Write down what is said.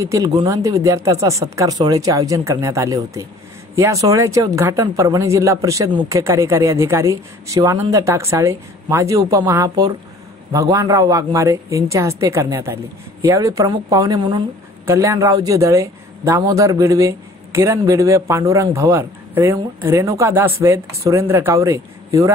येथील गुणवंत विद्यार्थ्याचा सत्कार सोहळ्याचे आयोजन करण्यात आले होते. या सोहळ्याचे उद्घाटन परभणी जिल्हा परिषद मुख्य कार्यकारी अधिकारी शिवानंद टाकसाळे, माजी उपमहापौर भगवानराव वाघमारे यांच्या हस्ते करण्यात आले. यावेळी प्रमुख पाहुणे म्हणून कल्याणरावजी दळे, दामोदर बिडवे, किरण बिडवे, पांडुरंग भवर, रेणुका दास वैद, सुरेंद्र कावरे, युवराज.